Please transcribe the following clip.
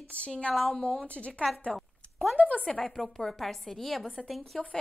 Tinha lá um monte de cartão. Quando você vai propor parceria, você tem que oferecer.